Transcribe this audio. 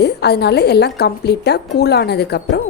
அதனால எல்லாம் கம்ப்ளீட்டாக கூலானதுக்கப்புறம்.